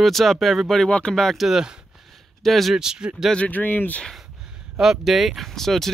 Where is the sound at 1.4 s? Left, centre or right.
Centre.